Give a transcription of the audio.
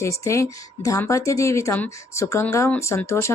చేస్తే దాంపత్య జీవితం సుఖంగా సంతోషంగా.